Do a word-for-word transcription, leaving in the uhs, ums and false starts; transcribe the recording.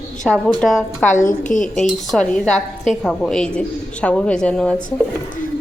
সাবুটা কালকে, এই সরি, রাত্রে খাবো। এই যে সাবু ভেজানো আছে।